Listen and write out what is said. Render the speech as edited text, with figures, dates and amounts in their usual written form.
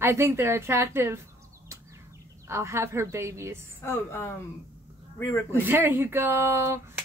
I think they're attractive. I'll have her babies. Oh, Rhea Ripley. There you go.